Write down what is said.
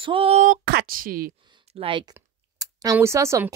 So catchy, like, and we saw some.